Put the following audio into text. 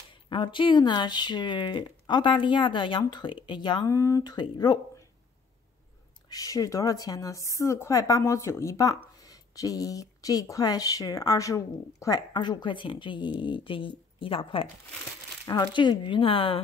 然后这个呢是澳大利亚的羊腿肉，是多少钱呢？4块8毛9一磅，这一块是25块，25块钱这一大块。然后这个鱼呢。